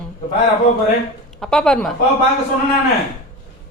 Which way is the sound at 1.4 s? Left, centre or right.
Centre.